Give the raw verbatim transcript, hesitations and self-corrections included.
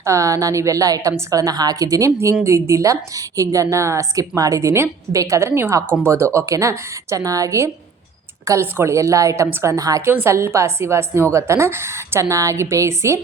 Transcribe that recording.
ನಾನು ಇವೆಲ್ಲ ಐಟಮ್ಸ್ಗಳನ್ನು ಹಾಕಿದ್ದೀನಿ. ಹಿಂಗೆ ಇದ್ದಿಲ್ಲ, ಹಿಂಗನ್ನು ಸ್ಕಿಪ್ ಮಾಡಿದ್ದೀನಿ. ಬೇಕಾದರೆ ನೀವು ಹಾಕ್ಕೊಬೋದು, ಓಕೆನಾ? ಚೆನ್ನಾಗಿ ಕಲಿಸ್ಕೊಳ್ಳಿ. ಎಲ್ಲ ಐಟಮ್ಸ್ಗಳನ್ನು ಹಾಕಿ ಒಂದು ಸ್ವಲ್ಪ ಹಸಿ ವಾಸನೆ ಹೋಗೋ ತನಕ ಚೆನ್ನಾಗಿ ಬೇಯಿಸಿ.